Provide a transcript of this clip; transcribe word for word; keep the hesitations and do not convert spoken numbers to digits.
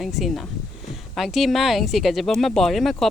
จั่งซี้น่ะ บางทีมาจั่งซี้ก็จะบ่มาบอกเดะมาขอ